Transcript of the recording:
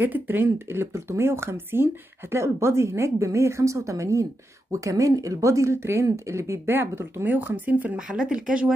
الترند اللي ب 350 هتلاقوا ال body هناك ب 185، وكمان ال body الترند اللي بيتباع ب 350 في المحلات الكاجوال.